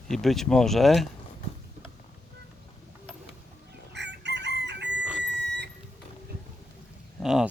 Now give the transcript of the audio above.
I być może... O,